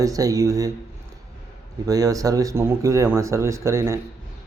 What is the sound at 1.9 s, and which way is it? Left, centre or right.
Speech, centre.